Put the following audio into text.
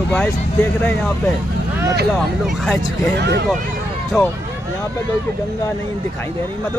तो गाइस देख रहे हैं यहाँ पे, मतलब हम लोग आ चुके हैं। देखो तो यहाँ पे कोई गंगा नहीं दिखाई दे रही, मतलब।